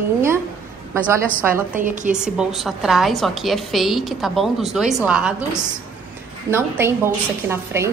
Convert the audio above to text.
Mas olha só, ela tem aqui esse bolso atrás, ó, aqui é fake, tá bom? Dos dois lados. Não tem bolso aqui na frente.